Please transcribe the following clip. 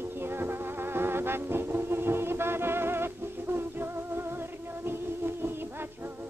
Chiamava Annibale, un giorno mi baciò.